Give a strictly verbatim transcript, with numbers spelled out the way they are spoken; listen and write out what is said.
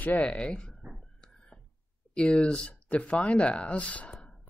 J is defined as